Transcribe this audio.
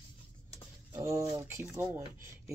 Keep going.